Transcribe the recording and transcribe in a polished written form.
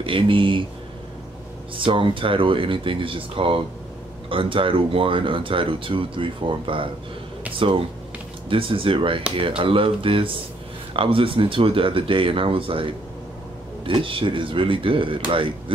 Any song title or anything is just called Untitled 1, Untitled 2, 3, 4, and 5. So this is it right here. I love this. I was listening to it the other day and I was like, this shit is really good. Like,